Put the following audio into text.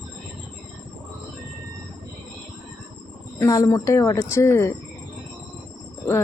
4 முட்டையை உடச்சி.